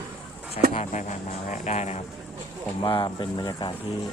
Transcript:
ใครผ่านไปผ่านมาแวะได้นะครับ ผมว่าเป็นบรรยากาศที่